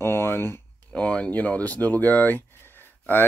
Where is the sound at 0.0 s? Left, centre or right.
Left.